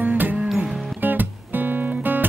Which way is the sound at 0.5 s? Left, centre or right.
Right.